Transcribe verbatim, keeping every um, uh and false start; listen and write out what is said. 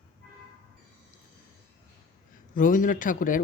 রবীন্দ্রনাথ ঠাকুরের।